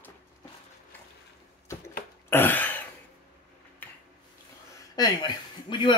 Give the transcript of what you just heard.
Anyway, we do